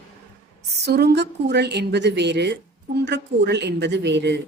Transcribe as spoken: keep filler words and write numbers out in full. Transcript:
சுருங்கக் கூறல் என்பது வேறு, குன்றக் கூறல் என்பது வேறு.